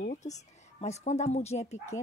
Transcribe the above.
Mas quando a mudinha é pequena,